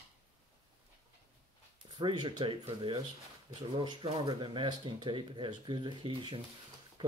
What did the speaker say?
Freezer tape for this. It's a little stronger than masking tape. It has good adhesion.